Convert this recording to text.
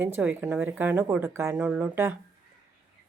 ചോദിക്കുന്നവർക്കാണ് കൊടുക്കാനുള്ളൂ കേട്ടോ.